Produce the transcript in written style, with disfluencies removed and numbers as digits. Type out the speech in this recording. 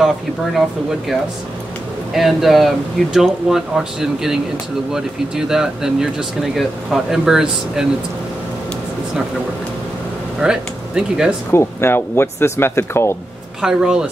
Off, you burn off the wood gas, and you don't want oxygen getting into the wood. If you do that, then you're just going to get hot embers, and it's not going to work. All right, thank you guys. Cool. Now, what's this method called? Pyrolysis.